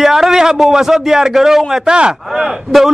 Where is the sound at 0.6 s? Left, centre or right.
Centre.